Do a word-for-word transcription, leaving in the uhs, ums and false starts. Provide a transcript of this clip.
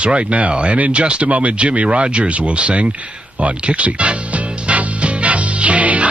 Right now, and in just a moment, Jimmie Rodgers will sing on Kixie.